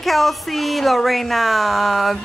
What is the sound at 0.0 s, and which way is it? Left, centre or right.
A man's voice, centre.